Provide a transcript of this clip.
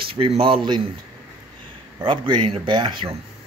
Remodeling or upgrading the bathroom.